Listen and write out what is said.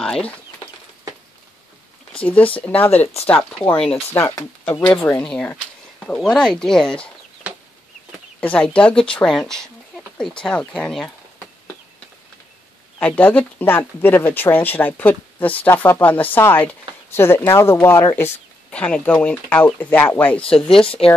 See this, now that it stopped pouring, it's not a river in here. But what I did is I dug a trench. You can't really tell, can you? I dug a not bit of a trench, and I put the stuff up on the side so that now the water is kind of going out that way. So this area.